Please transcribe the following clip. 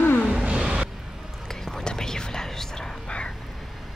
Oké, ik moet een beetje fluisteren, maar...